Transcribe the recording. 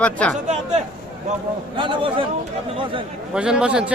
বাচ্চা। বসেন বসেন।